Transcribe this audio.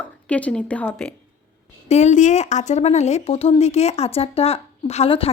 কেটে নিতে হবে। তেল দিয়ে আচার বানালে প্রথম দিকে আচারটা ভালো থাকে।